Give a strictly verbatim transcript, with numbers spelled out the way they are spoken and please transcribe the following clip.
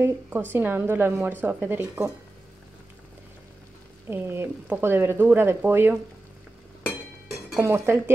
Estoy cocinando el almuerzo a Federico. Eh, un poco de verdura, de pollo. Como está el tiempo.